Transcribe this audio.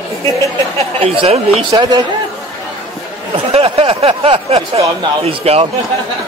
He's him, he said it. He's gone now. He's gone.